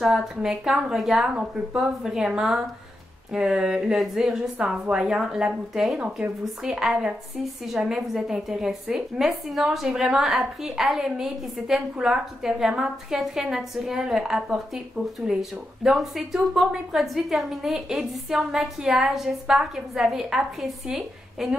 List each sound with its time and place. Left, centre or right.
0.0 s a woman's voice: centre